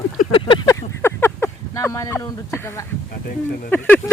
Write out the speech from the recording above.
ನಮ್ಮ ಮನೇಲಿ ಉಂಡ್ರು ಚಿಕ್ಕವ್ವ. ಟೆನ್ಷನ್.